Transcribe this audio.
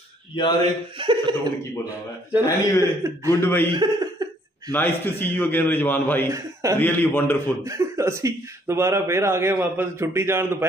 یار، ایہہ چھڈو، ہن کی بولاں میں۔ Anyway, good Bhai, nice to see you again Rizwan Bhai, really wonderful. اسیں دوبارہ فیر آ گئے واپس، چھٹی جان توں۔